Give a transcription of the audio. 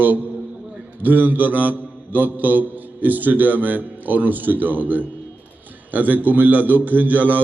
ধীরেন্দ্রনাথ দত্ত স্টেডিয়ামে অনুষ্ঠিত হবে। এতে কুমিল্লা দক্ষিণ জেলা।